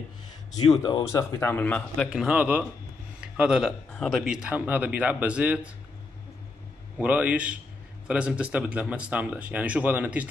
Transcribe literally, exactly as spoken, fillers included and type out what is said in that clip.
زيوت أو أوساخ بيتعامل معها. لكن هذا هذا لا، هذا بيتحم هذا بيتعبى زيت ورايش، فلازم تستبدله ما تستعملش. يعني شوف هذا نتيجة.